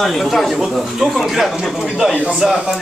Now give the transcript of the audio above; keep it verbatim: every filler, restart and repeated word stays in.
Питання, от хто конкретно відповідає за